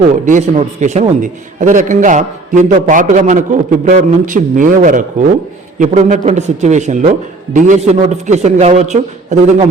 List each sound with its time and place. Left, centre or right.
0.3 s a man's voice: right